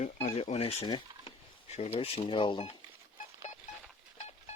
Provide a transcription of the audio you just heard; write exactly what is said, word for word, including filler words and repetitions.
Hadi o nesini. Şöyle sünger aldım.